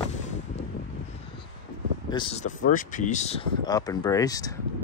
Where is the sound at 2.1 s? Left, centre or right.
Centre.